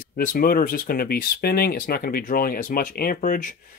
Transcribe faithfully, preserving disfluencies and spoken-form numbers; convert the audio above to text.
This motor is just gonna be spinning. It's not gonna be drawing as much amperage.